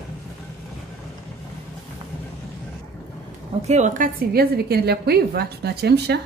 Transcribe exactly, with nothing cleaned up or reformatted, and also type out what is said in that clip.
Okay, wakati viazi vikiendelea kuiva, tunachemsha.